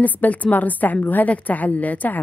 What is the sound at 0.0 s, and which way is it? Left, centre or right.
A woman's voice, left.